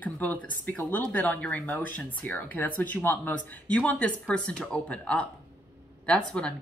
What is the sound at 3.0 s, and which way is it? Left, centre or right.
Speech, left.